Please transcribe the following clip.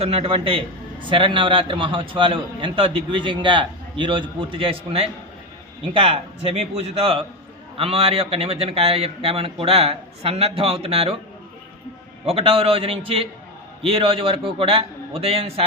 ఉన్నటువంటి శరన్నవరాత్రి మహోత్సవాలు ఎంతో దిగ్విజయంగా ఈరోజు పూర్తి చేసుకున్నాయి. ఇంకా జమీ పూజతో అమ్మవారి యొక్క నిమజ్జన కార్యక్రమానికి కూడా సన్నద్ధం అవుతున్నారు. ఒకటవ రోజు నుంచి ఈ రోజు వరకు కూడా ఉదయం.